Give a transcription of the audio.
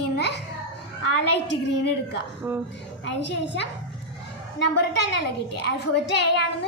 ആ light green എടുക്കുക. അതിന് ശേഷം നമ്പർ 10 അല്ല കിട്ടിയ, ആൽഫബറ്റ് എ ആണെന്ന്.